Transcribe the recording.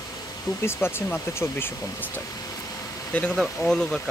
Two piece পাচ্ছেন মাত্র 2450 টাকা। এটা কিন্তু অল ওভার।